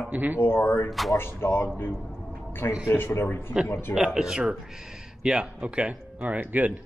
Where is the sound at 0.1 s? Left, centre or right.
Right.